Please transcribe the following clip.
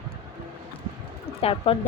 তারপর।